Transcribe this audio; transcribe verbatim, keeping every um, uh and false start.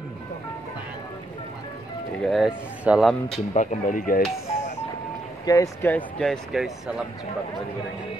Oke guys, salam jumpa kembali guys. Guys, guys, guys, guys, salam jumpa kembali bareng.